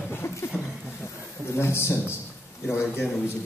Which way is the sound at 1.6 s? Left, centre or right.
Left.